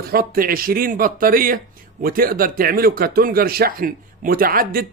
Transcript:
تحط 20 بطارية وتقدر تعمله كتنجر شحن متعدد.